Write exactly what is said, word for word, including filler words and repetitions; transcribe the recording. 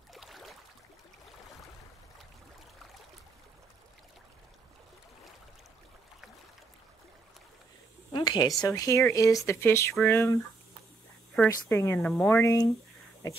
Okay, so here is the fish room. First thing in the morning. I